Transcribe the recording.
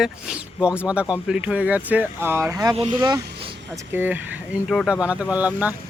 Box বাঁধা complete হয়ে গেছে। আর হ্যাঁ বন্ধুরা, আজকে ইন্ট্রোটা বানাতে পারলাম না।